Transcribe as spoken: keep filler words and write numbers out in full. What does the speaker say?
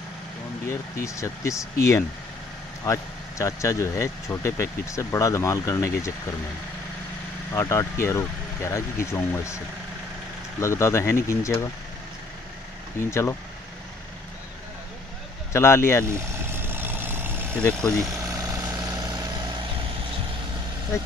John Deere तीस छत्तीस E N. आज चाचा जो है छोटे पैकेट से बड़ा धमाल करने के चक्कर में है। आठ आठ की एरो कह रहा है कि खिंचवाऊंगा इससे, लगता तो है नहीं खींचेगा, लेकिन चलो चला लिया ली। ये देखो जी।